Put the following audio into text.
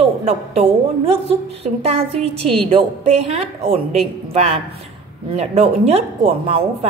Độc tố, nước giúp chúng ta duy trì độ pH ổn định và độ nhớt của máu.